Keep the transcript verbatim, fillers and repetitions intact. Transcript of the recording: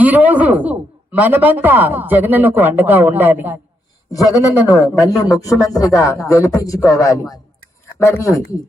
ఈ రోజు మనమంతా జగనన్నకు అండగా ఉండాలి. జగనన్నను మళ్ళీ ముఖ్యమంత్రిగా గెలిపించుకోవాలి. మరి.